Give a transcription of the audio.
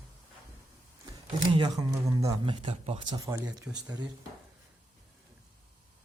Evin yaxınlığında məktəb, bağça fəaliyyət göstərir.